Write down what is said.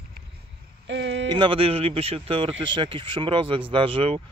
I nawet jeżeli by się teoretycznie jakiś przymrozek zdarzył,